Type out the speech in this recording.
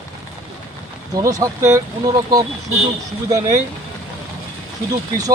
জনস্বার্থের কোনো রকম সুযোগ সুবিধা নেই, শুধু কৃষক।